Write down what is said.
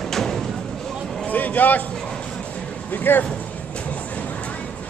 See you, Josh. Be careful.